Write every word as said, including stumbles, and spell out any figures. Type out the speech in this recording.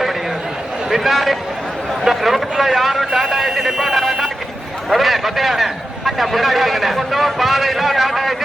பின்னாடி இந்த ரோட்ல யாரும் டாடா ஏஸ் நிப்பாட்ட வேண்டாம். முன்னாடி பாதையில டாடா ஏசி.